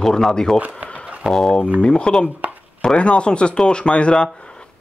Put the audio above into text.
Hornadyho. Mimochodom, prehnal som cez toho šmajzra.